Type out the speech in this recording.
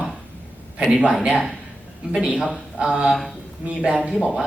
แผ่นดินไหวเนี่ยมันเป็นอย่างนี้ครับมีแบรนด์ที่บอกว่า